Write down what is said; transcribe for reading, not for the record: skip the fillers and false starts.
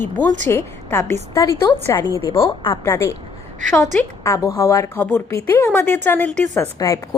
বলছে তা বিস্তারিত জানিয়ে দেব আপনাদের। সঠিক আবহাওয়ার খবর পেতে আমাদের চ্যানেলটি সাবস্ক্রাইব।